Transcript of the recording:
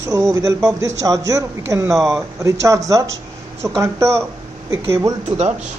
So with the help of this charger we can recharge that. So connect a cable to that.